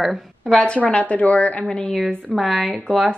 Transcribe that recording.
About to run out the door, I'm gonna use my